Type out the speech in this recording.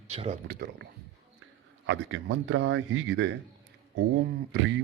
ಆಗ್ಬಿಡ್ತಾರೆ ಅವರು. ಅದಕ್ಕೆ ಮಂತ್ರ ಹೀಗಿದೆ: ಓಂ ರೀಂ.